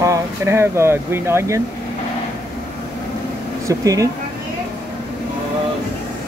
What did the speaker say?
Can I have a green onion? Zucchini?